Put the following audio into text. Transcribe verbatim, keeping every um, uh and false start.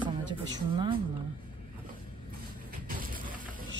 Acaba şunlar mı?